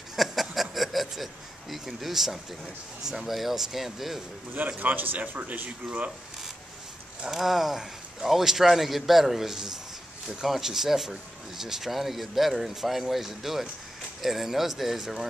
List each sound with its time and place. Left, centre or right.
0.1 s speech: centre
4.7 s speech: right
7.2 s speech: centre